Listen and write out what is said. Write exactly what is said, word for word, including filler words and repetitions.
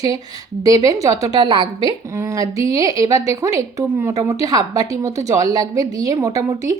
দেবেন যতটা লাগবে। দিয়ে এবার দেখুন একটু মোটামুটি হাফ বাটি মতো জল লাগবে, দিয়ে মোটামুটি।